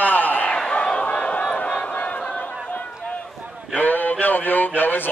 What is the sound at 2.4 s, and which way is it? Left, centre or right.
Run, left.